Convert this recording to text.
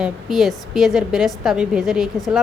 পেঁয়াজের বেরেস্তা আমি ভেজে রেখেছিলাম।